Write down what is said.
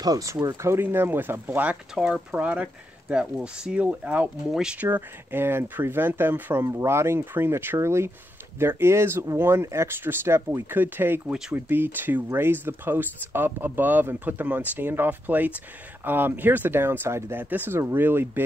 Posts. We're coating them with a black tar product that will seal out moisture and prevent them from rotting prematurely. There is one extra step we could take, which would be to raise the posts up above and put them on standoff plates. Here's the downside to that. This is a really big